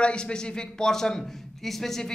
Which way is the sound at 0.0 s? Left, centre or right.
Centre.